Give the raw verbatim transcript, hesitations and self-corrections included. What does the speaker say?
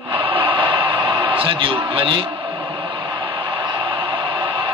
ساديو ماني.